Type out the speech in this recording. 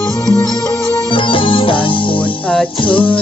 San phut achun.